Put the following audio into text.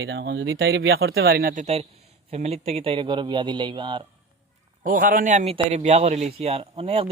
এখন যদি তাইরে বিয়া করতে পারি না, তে তাইর ফ্যামিলির থাকি তাইরে ঘরো বিয়া দিলাইবা। আর অউ কারণে আমি তাইরে বিয়া করিলাইছি। আর অনেক